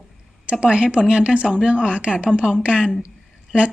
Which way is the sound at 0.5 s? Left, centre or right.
Right.